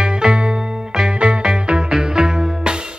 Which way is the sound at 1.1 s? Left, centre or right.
Right.